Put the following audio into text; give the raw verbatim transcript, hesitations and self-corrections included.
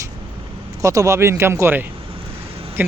কতভাবে ইনকাম করে। কিন্তু।